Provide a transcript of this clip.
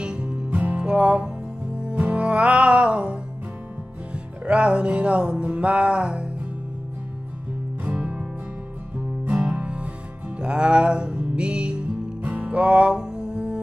Gone, running on the mile. And I'll be gone.